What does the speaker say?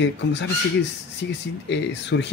Como sabes, sigue surgiendo.